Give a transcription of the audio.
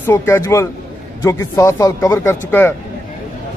सो casual जो कि 7 साल कवर कर चुका है।